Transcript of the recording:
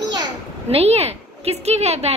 नहीं है। किसकी बहन?